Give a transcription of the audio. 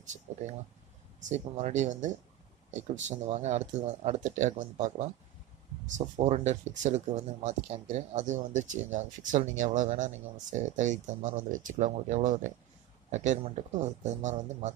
ஓகேங்களா? ஸோ இப்போ மறுபடியும் வந்து எக்லிப்ஸ் வந்து வாங்க, அடுத்த டேக் வந்து பார்க்கலாம். ஸோ 400 பிக்சலுக்கு வந்து மாற்றி காமிக்கிறேன். அது வந்து சேஞ்ச் ஆகும். பிக்சல் நீங்கள் எவ்வளோ வேணால் நீங்கள் உங்கள் தகுதிக்கு தகுந்த மாதிரி வந்து வச்சுக்கலாம். உங்களுக்கு எவ்வளோ ரெக்குயர்மெண்ட் இருக்கோ அதுக்கு தகுந்த மாதிரி வந்து மாற்றி.